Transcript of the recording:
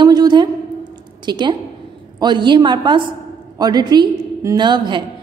मौजूद है, ठीक है। और ये हमारे पास ऑडिटरी नर्व है।